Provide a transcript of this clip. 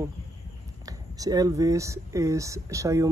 Si Elvis is siya yung